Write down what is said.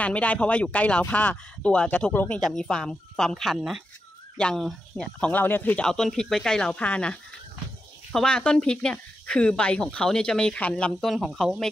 านไม่ได้เพราะว่าอยู่ใกล้ราวผ้าตัวกระทกลกนี่จะมีความคันนะ อย่างเนี่ยของเราเนี่ยคือจะเอาต้นพริกไว้ใกล้ราวผ้านะ เพราะว่าต้นพริกเนี่ยคือใบของเขาเนี่ยจะไม่คันลำต้นของเขาไม่